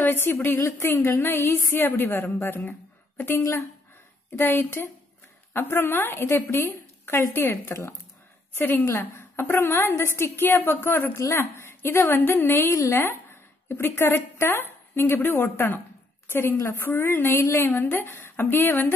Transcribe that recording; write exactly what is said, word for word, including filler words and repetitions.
வச்சு இப்படி இழுத்தீங்கன்னா ஈஸியா அப்படி வரும் பாருங்க, பாத்தீங்களா? இதாயிட்டு அப்புறமா இதை இப்படி கழட்டி எடுத்துடலாம். சரிங்களா? அப்புறமா இந்த ஸ்டிக்கியா பக்கம் இருக்குல்ல, இதை வந்து நெய்ல இப்படி கரெக்டா நீங்க இப்படி ஒட்டணும். சரிங்களா? ஃபுல் நெய்லையும் வந்து அப்படியே வந்து.